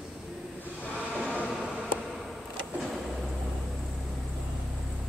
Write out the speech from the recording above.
(no speech)